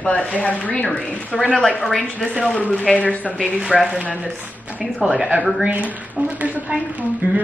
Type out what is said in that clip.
But they have greenery. So we're going to arrange this in a little bouquet. There's some baby's breath and then this, I think it's called an evergreen. Oh, look, there's a pine cone.